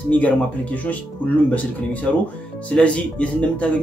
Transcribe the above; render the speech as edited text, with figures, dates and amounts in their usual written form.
የሚገርሙ application ኖች ሁሉም በስልክ ነው የሚሰሩ። ስለዚህ የት እንደምታገኙ